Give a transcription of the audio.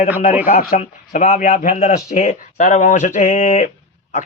పుండరీకాక్షం సభావ్యాభ్యంతరశ్చ సర్వం శుచి.